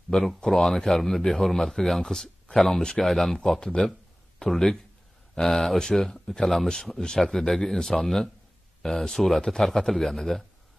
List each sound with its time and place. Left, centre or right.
0.4 s a man's voice: centre
3.1 s a man's voice: centre
3.3 s a man's voice: centre
6.4 s a man's voice: centre